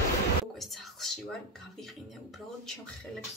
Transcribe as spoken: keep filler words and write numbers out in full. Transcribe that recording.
უკვე სახლში ვარ, გავიყინე უბრალოდ ჩემ ხელებს.